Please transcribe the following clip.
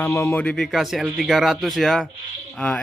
Memodifikasi L300 ya.